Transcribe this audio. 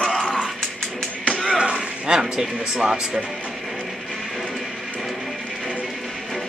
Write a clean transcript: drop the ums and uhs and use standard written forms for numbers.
And I'm taking this lobster.